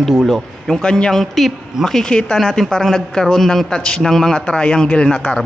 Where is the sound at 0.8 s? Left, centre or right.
Centre.